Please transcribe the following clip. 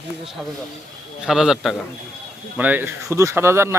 7,000। 7,000 টাকা। মানে শুধু 7,000 না?